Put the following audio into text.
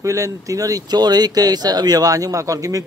Huy lên tí nữa đi chỗ đấy kê sẽ bìa vào, nhưng mà còn cái miếng.